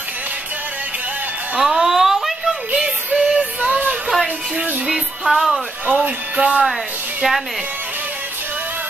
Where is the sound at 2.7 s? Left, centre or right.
Right.